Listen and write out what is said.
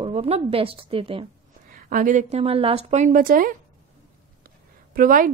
वो अपना बेस्ट देते हैं। आगे देखते हैं, हमारा लास्ट पॉइंट बचा है, प्रोवाइड।